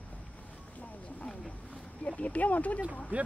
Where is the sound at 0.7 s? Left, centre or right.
Left.